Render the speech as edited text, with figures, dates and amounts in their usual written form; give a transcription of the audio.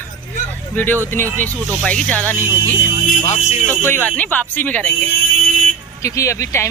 Video उतनी उतनी shoot हो पाएगी, ज़्यादा नहीं होगी, तो कोई बात नहीं, वापसी में करेंगे क्योंकि अभी टाइम।